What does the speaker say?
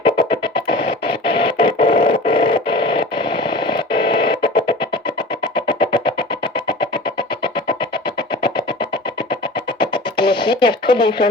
Wschodniej.